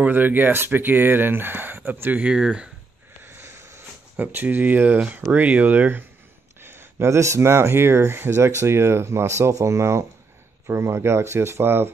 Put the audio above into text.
Over the gas spigot and up through here, up to the radio there. Now this mount here is actually my cell phone mount for my Galaxy S5.